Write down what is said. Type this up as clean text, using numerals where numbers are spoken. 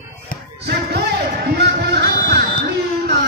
Set point 24-5.